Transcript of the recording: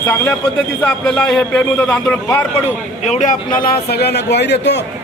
चांगल्या पद्धतीचं आपल्याला हे बेमुदत आंदोलन पार पडू एवढे आपल्याला सगळ्यांना ग्वाही देतो.